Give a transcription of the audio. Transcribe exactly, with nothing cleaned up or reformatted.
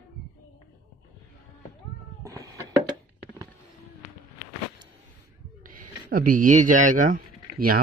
अभी ये जाएगा यहाँ।